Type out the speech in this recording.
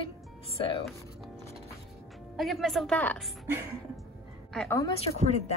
So I'll give myself a pass. I almost recorded that.